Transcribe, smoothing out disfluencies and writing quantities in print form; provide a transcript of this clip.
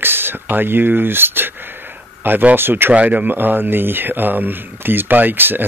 I used. I've also tried them on these bikes.